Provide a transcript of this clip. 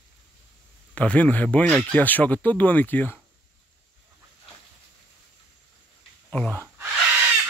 Tá vendo o rebanho aqui? A choca todo ano aqui, ó. Olha lá.